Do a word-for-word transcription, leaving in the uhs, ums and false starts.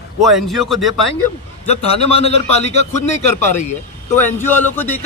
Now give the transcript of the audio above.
वो एनजीओ को दे पाएंगे? जब थाने महानगर पालिका खुद नहीं कर पा रही है तो एनजीओ वालों को देकर।